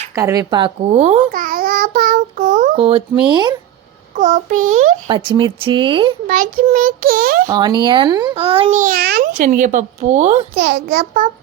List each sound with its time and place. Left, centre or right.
0.2 s a child's voice: centre
4.2 s a child's voice: right
5.0 s a child's voice: centre
6.2 s a child's voice: right
7.4 s a child's voice: centre
10.5 s a child's voice: right